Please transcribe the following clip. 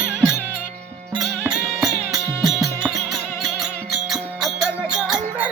அத்தனை.